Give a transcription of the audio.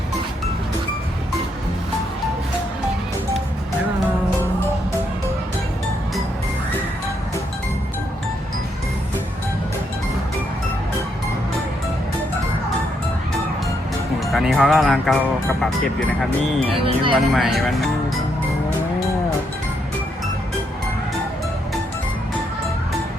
บ๊ายบาย นี่ตอนนี้เขากำลังเอากระเป๋าเก็บอยู่นะครับ นี่อันนี้วันใหม่วันใหม่